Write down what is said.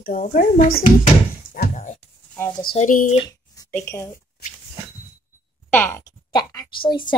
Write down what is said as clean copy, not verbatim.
Go over mostly? Not really. I have this hoodie, big coat, bag that actually